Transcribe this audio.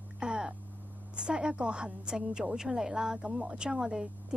Set 一個行政組出嚟啦，咁我將我哋啲。